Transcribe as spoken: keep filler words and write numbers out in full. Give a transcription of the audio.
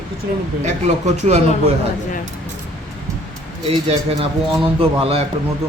এক লক্ষ চুরানব্বই হাজার। এই দেখেন আপু, অনন্ত ভালো একটা নতুন।